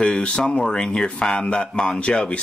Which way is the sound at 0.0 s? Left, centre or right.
Centre.